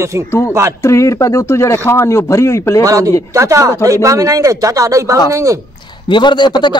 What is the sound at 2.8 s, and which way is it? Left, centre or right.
A man's voice, right.